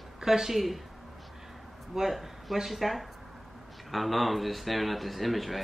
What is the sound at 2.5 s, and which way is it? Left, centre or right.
Speech, centre.